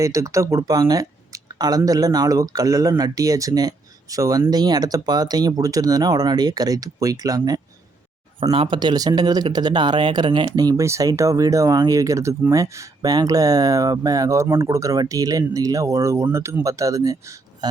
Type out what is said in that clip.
கிரயத்துக்கு தான் கொடுப்பாங்க. அளந்தெல்லாம் 4 பக்கம் கல்லெல்லாம் நட்டியாச்சுங்க. ஸோ வந்தீங்க, இடத்த பார்த்தீங்க, பிடிச்சிருந்ததுன்னா உடனடியாக கிரயத்துக்கு போய்க்கலாங்க. ஒரு 47 சென்ட்டுங்கிறது கிட்டத்தட்ட அரை ஏக்கருங்க. நீங்கள் போய் சைட்டோ வீடோ வாங்கி வைக்கிறதுக்குமே பேங்க்கில் கவர்மெண்ட் கொடுக்குற வட்டியில் இல்லை ஒன்றுத்துக்கும் பத்தாதுங்க.